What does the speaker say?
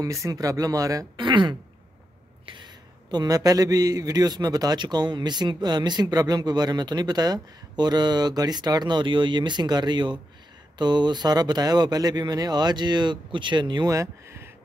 Missing problem आ रहा है। तो मैं पहले भी वीडियोस में बता चुका हूँ, मिसिंग प्रॉब्लम के बारे में तो नहीं बताया, और गाड़ी स्टार्ट ना हो रही हो, ये मिसिंग कर रही हो, तो सारा बताया हुआ पहले भी मैंने। आज कुछ न्यू है।